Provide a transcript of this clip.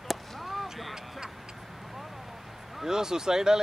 ये तो सुसाइडल।